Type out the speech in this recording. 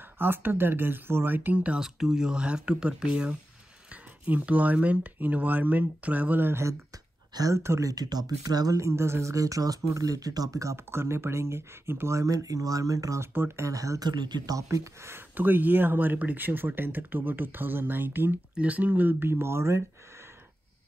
After that guys, for writing task 2 you have to prepare employment, environment, travel and health related topic. Travel in the sense guys transport related topic आपको करने पड़ेंगे, employment, environment, transport and health related topic. तो ये है हमारी prediction for 10th October 2019। Listening will be moderate.